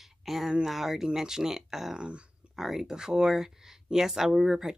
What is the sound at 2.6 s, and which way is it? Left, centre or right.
Speech, centre.